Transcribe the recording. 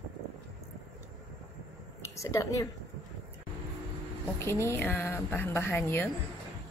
Sedapnya. Okey, ni bahan-bahan ya.